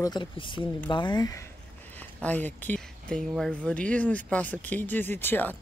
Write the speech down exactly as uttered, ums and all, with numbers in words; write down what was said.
Outra piscina e bar. Aí aqui tem o arvorismo, espaço kids e teatro.